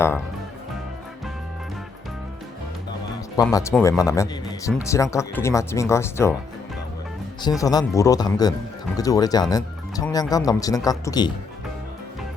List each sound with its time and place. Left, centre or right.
3.4 s speech: centre
7.4 s speech: centre